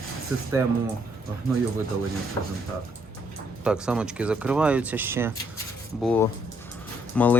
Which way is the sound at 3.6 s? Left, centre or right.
Centre.